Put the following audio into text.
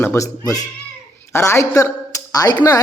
ना, बस बस. अरे ऐक तर, ऐक ना.